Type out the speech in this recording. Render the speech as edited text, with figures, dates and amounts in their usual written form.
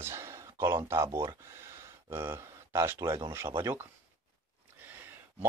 Kalandtábor társtulajdonosa vagyok. Ma